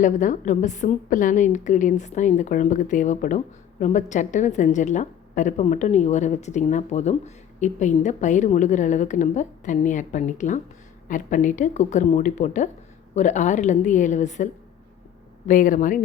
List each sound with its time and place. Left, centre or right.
0.0 s a woman's voice: left